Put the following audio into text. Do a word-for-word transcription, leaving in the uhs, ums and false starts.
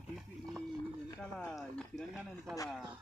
ఈ ఈ వెనకాల, ఈ కిరణ్ గాని వెనకాల.